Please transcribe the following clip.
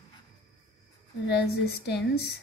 resistance.